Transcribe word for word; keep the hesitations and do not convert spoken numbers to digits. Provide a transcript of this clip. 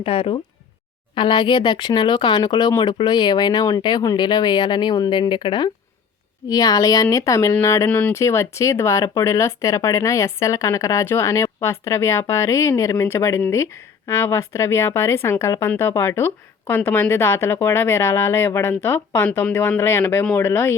ఉంటారు. అలాగే దక్షిణలు, కానుకలు, ముడుపులు ఏవైనా ఉంటే హుండీలో వేయాలని ఉందండి ఇక్కడ. ఈ ఆలయాన్ని తమిళనాడు నుంచి వచ్చి ద్వారపూడిలో స్థిరపడిన ఎస్ఎల్ కనకరాజు అనే వస్త్ర వ్యాపారి నిర్మించబడింది. ఆ వస్త్ర వ్యాపారి సంకల్పంతో పాటు కొంతమంది దాతలు కూడా విరాళాలు ఇవ్వడంతో పంతొమ్మిది వందల ఎనభై మూడులో.